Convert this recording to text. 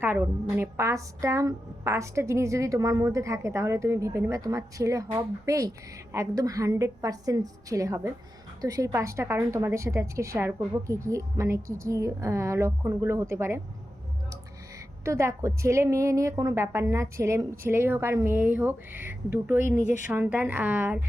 কারণ, মানে পাঁচটা জিনিস যদি তোমার মধ্যে থাকে তাহলে তুমি ভেবে নেবে তোমার ছেলে হবেই, একদম 100% ছেলে হবে। তো সেই পাঁচটা কারণ তোমাদের সাথে আজকে শেয়ার করব, কী কী মানে কী কী লক্ষণগুলো হতে পারে। তো দেখো, ছেলে মেয়ে নিয়ে কোনো ব্যাপার না, ছেলেই হোক আর মেয়েই হোক, দুটোই নিজের সন্তান। আর